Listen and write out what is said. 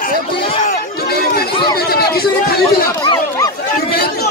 तुम्ही बाकी सगळे खाली चला. कृपया.